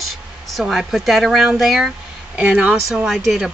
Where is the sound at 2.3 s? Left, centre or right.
Centre.